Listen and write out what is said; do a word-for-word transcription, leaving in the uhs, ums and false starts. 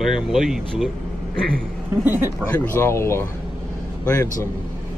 Damn leads, look. It was all, uh, they had some.